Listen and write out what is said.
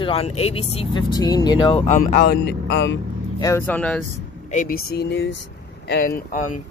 On ABC 15, you know, Arizona's ABC News, and.